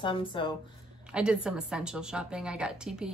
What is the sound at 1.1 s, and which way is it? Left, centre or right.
A woman's voice, centre.